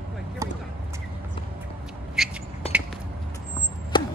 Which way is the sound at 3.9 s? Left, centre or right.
Centre.